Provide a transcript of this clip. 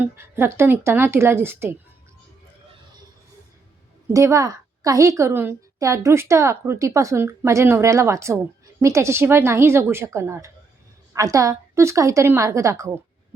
रक्त निघताना तिला दिसते. देवा, काही करून त्या दुष्ट आकृतीपासून माझ्या नवऱ्याला वाचव. मी त्याच्याशिवाय नाही जगू शकणार. आता तूच काहीतरी मार्ग दाखव.